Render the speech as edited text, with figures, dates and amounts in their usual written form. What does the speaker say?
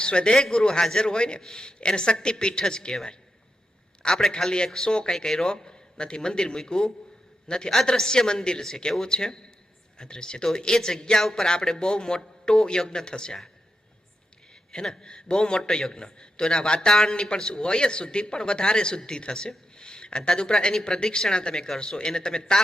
સ્વદેહ ગુરુ હાજર હોય ને એને શક્તિપીઠ જ કહેવાય. આપણે ખાલી એક સો કંઈ કર્યો નથી, મંદિર મૂક્યું નથી, અદ્રશ્ય મંદિર છે. કેવું છે? અદ્રશ્ય. તો એ જગ્યા ઉપર આપણે બહુ મોટો યજ્ઞ થશે આ, હે ને, બહુ મોટો યજ્ઞ. તો એના વાતાવરણની પણ હોય જ શુદ્ધિ, પણ વધારે શુદ્ધિ થશે. અને તદુપરાંત એની પ્રદક્ષિણા તમે કરશો, એને તમે.